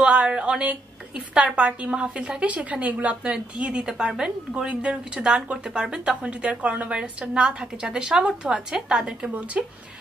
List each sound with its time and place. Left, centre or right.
0.0 s a sound: right
1.3 s a woman's voice: right
3.8 s a woman's voice: centre